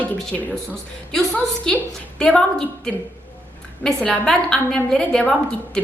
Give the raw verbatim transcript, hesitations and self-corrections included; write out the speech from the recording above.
Gibi çeviriyorsunuz. Diyorsunuz ki devam gittim. Mesela ben annemlere devam gittim.